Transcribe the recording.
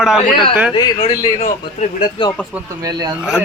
ಆಗ್ಬಿಟ್ಟತೆ. ಅದೇ ನೋಡಿಲ್ಲಿ, ಏನು ಪತ್ರೆ ಬಿಡೋದಕ್ಕೆ ವಾಪಸ್ ಬಂತು ಮೇಲೆ ಅಂದ್ರೆ.